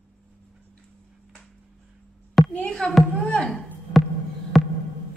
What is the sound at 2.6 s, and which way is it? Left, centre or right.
Speech, centre.